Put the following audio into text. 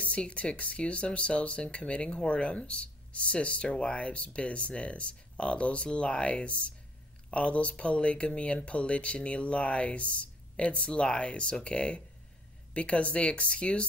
Seek to excuse themselves in committing whoredoms, sister wives business, all those lies, all those polygamy and polygyny lies. It's lies, okay? Because they excuse